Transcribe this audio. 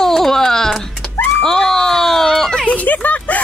Oh.